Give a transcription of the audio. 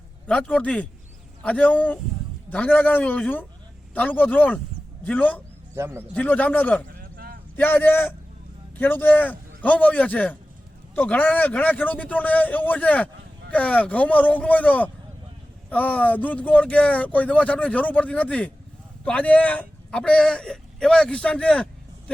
રાજકોટથી. આજે હું ધાંગરા ગામ આવ્યો છું, તાલુકો ધ્રોળ, જિલ્લો જામનગર. ત્યાં આજે ખેડૂતોએ ઘઉં વાવ્યા છે. તો ઘણા ઘણા ખેડૂત મિત્રોને એવું હોય છે કે ઘઉંમાં રોગ ન હોય તો દૂધ ગોળ કે કોઈ દવા છાંટવાની જરૂર પડતી નથી. તો આજે આપણે એવા એક કિસાન છે.